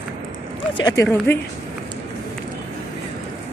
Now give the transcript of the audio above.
Oh, si Ate Ruby.